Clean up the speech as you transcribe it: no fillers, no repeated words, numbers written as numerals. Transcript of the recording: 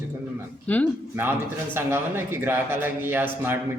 Ma'am, Mahavitaran सांगावं ना की ग्राहकाला की या स्मार्ट.